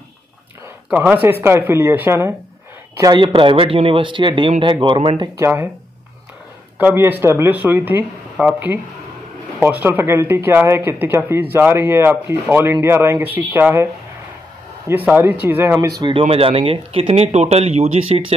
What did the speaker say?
कहाँ से इसका एफिलिएशन है, क्या ये प्राइवेट यूनिवर्सिटी है, डीम्ड है, गवर्नमेंट है, क्या है, कब ये इस्टेब्लिश हुई थी, आपकी हॉस्टल फैकल्टी क्या है, कितनी क्या फीस जा रही है आपकी, all India rank इसकी क्या है, ये सारी चीज़ें हम इस वीडियो में जानेंगे। कितनी total UG seats.